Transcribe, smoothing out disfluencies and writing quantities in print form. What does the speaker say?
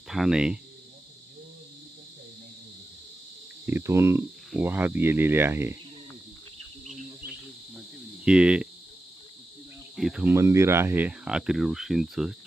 स्थान आहे. इथून वाहत गेलेले आहे. हे इथं मंदिर आहे अत्री ऋषींचं.